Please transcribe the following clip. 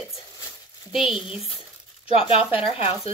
These dropped off at our houses.